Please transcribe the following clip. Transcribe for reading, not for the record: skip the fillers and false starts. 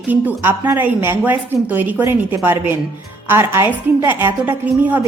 কিন্তু আপনারা এই mango ice cream তৈরি করে নিতে পারবেন। আর আইসক্রিমটা এতটা ক্রিমি হবে।